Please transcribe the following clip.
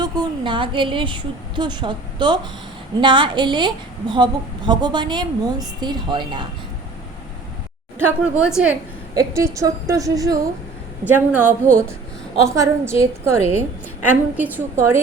গুণ না গেলে, শুদ্ধ সত্য না এলে ভগবানে মন স্থির হয় না। ঠাকুর বলছেন, একটি ছোট্ট শিশু যেমন অবোধ, অকারণ জেদ করে, এমন কিছু করে।